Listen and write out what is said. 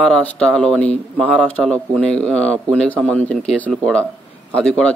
మహారాష్ట్రలో పూణేకి సంబంధించిన కేసులు కూడా అది కూడా.